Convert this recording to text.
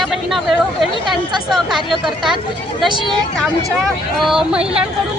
बहिणींना वेळोवेळी त्यांचं सहकार्य करतात. जशी एक आमच्या महिलांकडून.